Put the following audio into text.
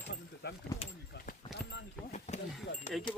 하는데 잠깐 오니까 땀 나니까. 애기.